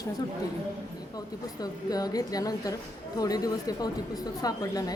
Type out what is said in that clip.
सुटतील. पावती पुस्तक घेतल्यानंतर थोडे दिवस ते पावती पुस्तक सापडलं नाही.